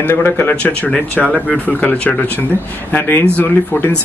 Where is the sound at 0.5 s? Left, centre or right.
Left.